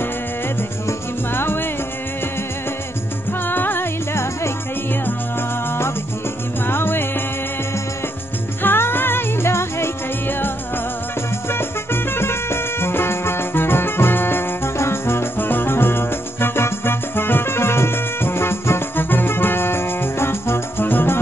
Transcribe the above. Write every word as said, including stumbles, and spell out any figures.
Imaawe, haa Ilaahay ka yaab imaawe, haa Ilaahay ka yaab.